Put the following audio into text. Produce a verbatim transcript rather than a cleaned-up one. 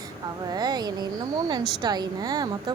அவள் என்னை என்னமோ நினச்சிட்டா, என்ன மற்ற.